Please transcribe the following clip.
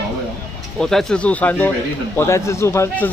我在自助餐都，我在自助餐。